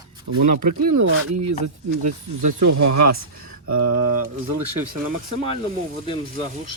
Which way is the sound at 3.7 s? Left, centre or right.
Right.